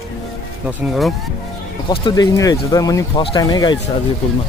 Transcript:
दर्शन गरौँ। कस्तो देखिने रहेछ त, म नि फर्स्ट टाइम है गाइस आज यो पुलमा।